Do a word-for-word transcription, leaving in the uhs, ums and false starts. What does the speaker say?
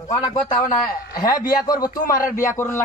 অনেক কথা না, হ্যাঁ বিয়া করবো, তোমার আর বিয়া করুন।